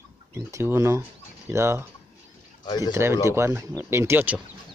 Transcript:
21, 22, 23, 24, 28.